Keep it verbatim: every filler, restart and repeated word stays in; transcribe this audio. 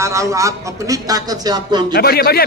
रहा हूँ, आप अपनी ताकत से आपको हम। बैठिए बैठिए।